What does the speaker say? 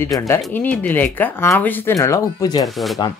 ഇനി ഇതിലേക്ക് ആവശ്യത്തിനുള്ള ഉപ്പ് ചേർത്ത് കൊടുക്കാം.